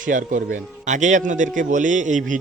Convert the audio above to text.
Share করবেন। আগেই আপনাদেরকে বলি, এই